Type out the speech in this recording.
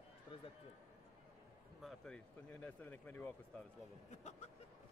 49 kila. Matori, to njoj ne stave, nek meni u oko stave slobodno.